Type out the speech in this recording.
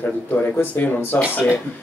Traduttore. Questo io non so se